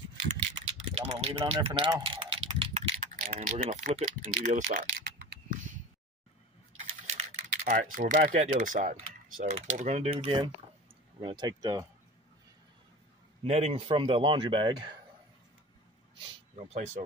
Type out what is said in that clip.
But I'm going to leave it on there for now, and we're going to flip it and do the other side. All right, so we're back at the other side. So what we're going to do again, we're going to take the netting from the laundry bag. We're going to place it